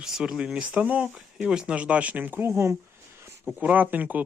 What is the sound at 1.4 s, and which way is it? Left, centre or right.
Speech, centre.